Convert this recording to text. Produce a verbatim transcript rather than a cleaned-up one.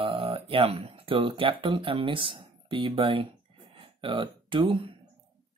M. So capital M is P by uh, two.